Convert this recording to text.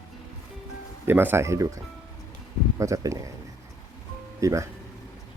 เดี๋ยวมาใส่ให้ดูกัน ว่าจะเป็นยังไง ดีไหม